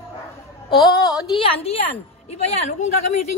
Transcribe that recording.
Oo, hindi yan, hindi yan. Iba yan. Huwag mong gagamitin.